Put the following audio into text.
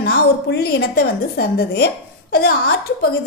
ஒரு புல் இனத்தை வந்து சேர்ந்தது. அது ஆற்று பகுதி.